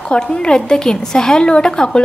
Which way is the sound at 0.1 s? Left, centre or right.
Left.